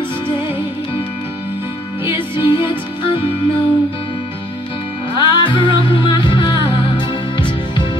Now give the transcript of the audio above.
Day is yet unknown. I broke my heart.